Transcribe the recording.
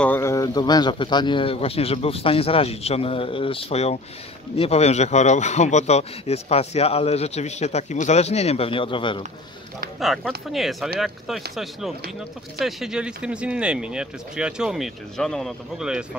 Do męża pytanie właśnie, że był w stanie zarazić żonę swoją, nie powiem, że chorobą, bo to jest pasja, ale rzeczywiście takim uzależnieniem pewnie od roweru. Tak, łatwo nie jest, ale jak ktoś coś lubi, no to chce się dzielić tym z innymi, nie? Czy z przyjaciółmi, czy z żoną, no to w ogóle jest.